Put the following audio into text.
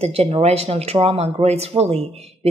The generational trauma gracefully.